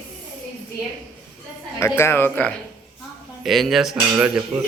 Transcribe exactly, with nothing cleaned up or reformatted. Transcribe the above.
అక్క, ఒక ఏం చేస్తున్నావు ఈరోజు చెప్పు.